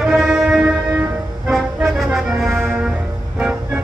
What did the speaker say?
(no speech)